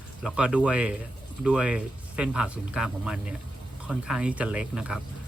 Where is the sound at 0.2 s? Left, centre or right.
Centre.